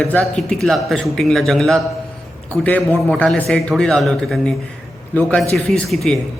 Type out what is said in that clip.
जा, कितीक लागतं शूटिंगला जंगलात? कुठे मोठमोठाले सेट थोडी लावले होते त्यांनी. लोकांची फीस किती आहे?